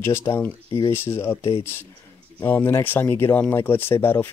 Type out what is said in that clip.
Just down erases updates. The next time you get on, like, let's say Battlefield.